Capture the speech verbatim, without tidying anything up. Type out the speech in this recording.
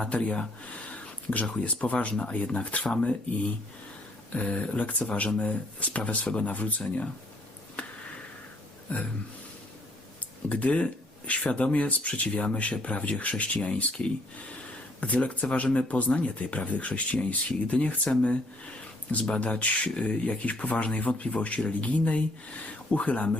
Materia grzechu jest poważna, a jednak trwamy i lekceważymy sprawę swego nawrócenia. Gdy świadomie sprzeciwiamy się prawdzie chrześcijańskiej, gdy lekceważymy poznanie tej prawdy chrześcijańskiej, gdy nie chcemy zbadać jakiejś poważnej wątpliwości religijnej, uchylamy